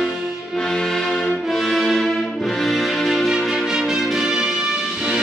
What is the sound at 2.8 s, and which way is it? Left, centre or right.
Music, centre.